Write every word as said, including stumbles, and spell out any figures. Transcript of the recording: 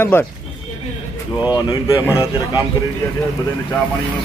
Number. જો નવીનભાઈ અમારા અત્યારે કામ કરી રહ્યા છે, બધાને ચા પાણી.